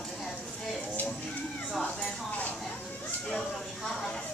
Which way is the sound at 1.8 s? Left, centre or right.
Centre.